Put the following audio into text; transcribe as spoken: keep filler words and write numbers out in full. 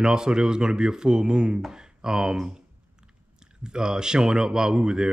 And also there was gonna be a full moon um, uh, showing up while we were there.